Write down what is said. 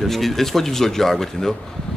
Acho que esse foi o divisor de água, entendeu?